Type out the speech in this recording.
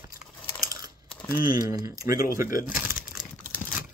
Wrinkles are good.